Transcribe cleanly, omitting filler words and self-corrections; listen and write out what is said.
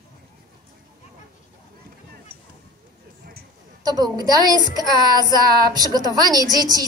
To był Gdańsk, a za przygotowanie dzieci